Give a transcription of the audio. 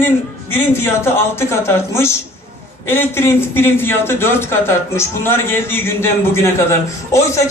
Birim fiyatı 6 kat artmış. Elektriğin birim fiyatı 4 kat artmış. Bunlar geldiği günden bugüne kadar. Oysa